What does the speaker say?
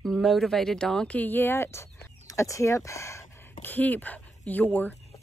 motivated donkey yet. A tip, keep your